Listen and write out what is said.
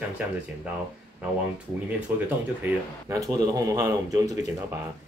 像这样的剪刀，然后往土里面戳一个洞就可以了。那戳的洞的话呢，我们就用这个剪刀把它。